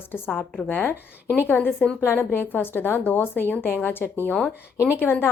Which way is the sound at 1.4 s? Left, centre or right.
Left.